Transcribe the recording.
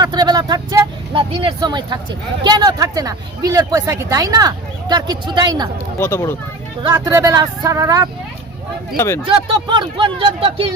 রাত্রেবেলা থাকছে না দিনের সময় থাকছে? কেন থাকছে না? বিলের পয়সা কি দেয় না? তার কিচ্ছু দেয় না। কত বড়? রাত্রেবেলা সারা রাত যাবেন? যত পর্যন্ত কি।